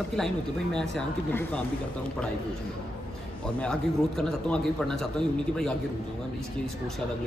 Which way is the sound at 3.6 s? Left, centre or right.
Centre.